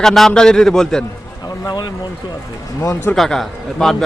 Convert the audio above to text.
কাকার নামটা যদি বলতেন। আমার নাম হলো মনসু আছে। মনসুর কাকা, পাট।